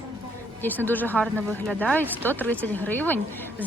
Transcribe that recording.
Дійсно дуже гарно виглядають, 130 гривень.